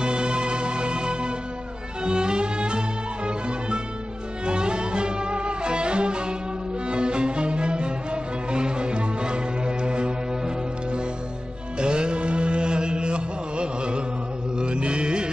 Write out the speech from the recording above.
Elhani.